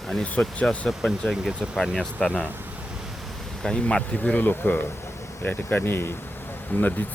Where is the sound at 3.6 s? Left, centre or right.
Centre.